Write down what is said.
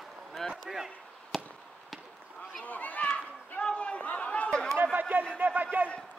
Ναι, Βαγγέλη, ναι, Βαγγέλη.